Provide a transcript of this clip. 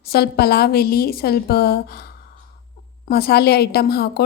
ಸ್ವಲ್ಪ ಪಲಾವ್ ಎಲೆ, ಸ್ವಲ್ಪ ಮಸಾಲೆ ಐಟಮ್ ಹಾಕೊಂಡು.